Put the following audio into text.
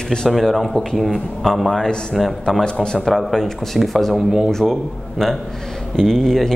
Precisa melhorar um pouquinho a mais, né? Tá mais concentrado para a gente conseguir fazer um bom jogo, né? E a gente